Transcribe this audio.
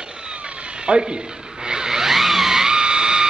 Olha aqui.